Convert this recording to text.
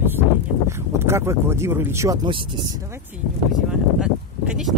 Вот как вы к Владимиру Ильичу относитесь? Давайте не будем. Конечно.